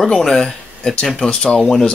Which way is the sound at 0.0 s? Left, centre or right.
Centre.